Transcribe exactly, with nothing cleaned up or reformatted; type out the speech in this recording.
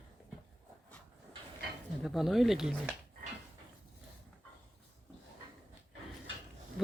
Ya da bana öyle geliyor.